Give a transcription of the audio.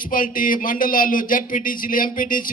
Municipality, మండలాలు, జడ్పీటీసీలు, MPTC.